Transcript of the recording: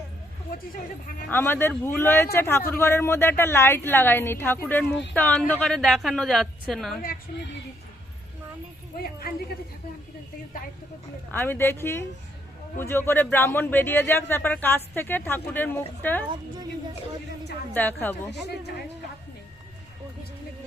আমাদের ভুল হয়েছে, ঠাকুর ঘরের মধ্যে একটা লাইট লাগাইনি, ঠাকুরের মুখটা অন্ধকারে দেখানো যাচ্ছে না। আমি দেখি পুজো করে ব্রাহ্মণ বেরিয়ে যাক, তারপর কাছ থেকে ঠাকুরের মুখটা দেখাবো।